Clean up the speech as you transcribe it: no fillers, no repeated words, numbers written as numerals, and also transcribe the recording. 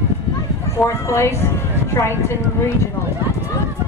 Fourth place, Triton Regional.